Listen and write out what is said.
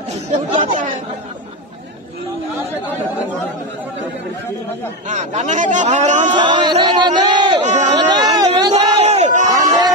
टूट जाता है। हाँ, लाना है।